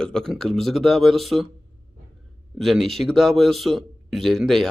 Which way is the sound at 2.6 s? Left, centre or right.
Centre.